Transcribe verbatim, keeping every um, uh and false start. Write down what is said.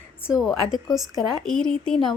So ಅದಕ್ಕೋಸ್ಕರ ಈ ರೀತಿ ನಾವು.